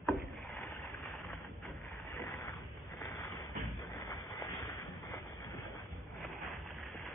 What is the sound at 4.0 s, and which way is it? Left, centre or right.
Vehicle, centre.